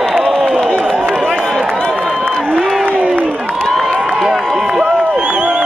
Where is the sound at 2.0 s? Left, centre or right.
Centre.